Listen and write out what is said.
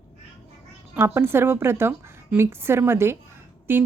आपण सर्वप्रथम मिक्सरमध्ये 3